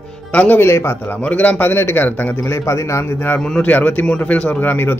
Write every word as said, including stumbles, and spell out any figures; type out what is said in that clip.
தங்க விலையை பார்த்தலாம். ஒரு கிராம் பதினெட்டு கேரட் தங்கத்தின் விலை பதினான்கு தினார் முன்னூற்றி அறுபத்தி மூன்று ஃபில்ஸ். ஒரு கிராம் இருபத்தி.